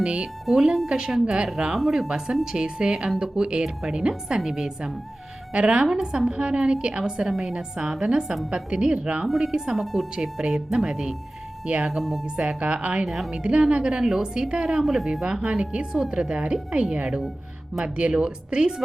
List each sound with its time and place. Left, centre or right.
0.0 s a woman's voice: right
0.5 s a woman's voice: centre
4.4 s a woman's voice: centre
5.5 s a woman's voice: right
9.4 s a woman's voice: centre
9.7 s a woman's voice: centre
11.6 s speech: right
11.9 s speech: centre
12.4 s a woman's voice: right
14.8 s a woman's voice: centre; by 18.7 s right